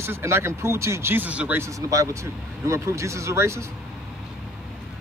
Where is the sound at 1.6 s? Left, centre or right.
Right.